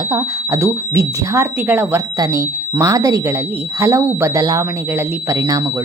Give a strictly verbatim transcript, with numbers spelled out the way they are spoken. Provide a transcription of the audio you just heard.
ಅದು ವಿದ್ಯಾರ್ಥಿಗಳ ವರ್ತನೆ ಮಾದರಿಗಳಲ್ಲಿ ಹಲವು ಬದಲಾವಣೆಗಳಲ್ಲಿ ಪರಿಣಾಮಗೊಳ್ಳುತ್ತದೆ.